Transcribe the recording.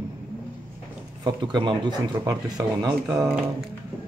Faptul că m-am dus într-o parte sau în alta.